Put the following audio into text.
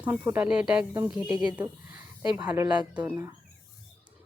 এখন ফোটালে এটা একদম ঘেঁটে যেত, তাই ভালো লাগতো না।